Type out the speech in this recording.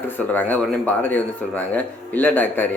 சொல்கிறாங்க. உடனே பாரதி வந்து சொல்கிறாங்க, இல்லை டாக்டர்,